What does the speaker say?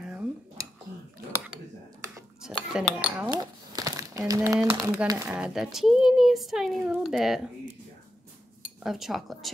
To thin it out. And then I'm gonna add the teeniest tiny little bit of chocolate chip.